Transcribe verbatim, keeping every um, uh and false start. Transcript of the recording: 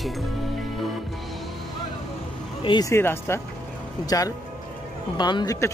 এই সেই রাস্তা যার বাম দিকটা।